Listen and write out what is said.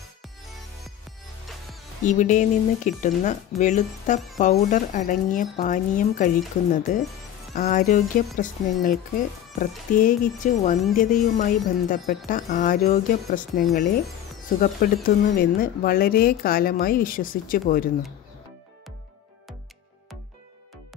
ഇവിടെ നിന്ന് കിട്ടുന്ന വെളുത്ത പൗഡർ അടങ്ങിയ പാനീയം കഴിക്കുന്നത് ആരോഗ്യ പ്രശ്നങ്ങൾക്ക്, പ്രത്യേകിച്ച് വന്ധ്യതയുമായി ബന്ധപ്പെട്ട ആരോഗ്യ പ്രശ്നങ്ങളെ സുഖപ്പെടുത്തുന്നുവെന്ന് വളരെ കാലമായി വിശ്വസിച്ചു പോരുന്നു.